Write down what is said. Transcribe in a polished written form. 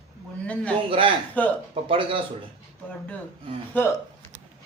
குன்னுந்த. தூங்குறேன். இப்போ படுக்கிறேன் சொல்லு. படு. ம்.